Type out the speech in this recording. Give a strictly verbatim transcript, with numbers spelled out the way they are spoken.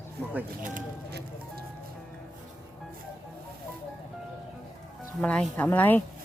ไม่ค่อยเห็นเลย ทำอะไรทำอะไร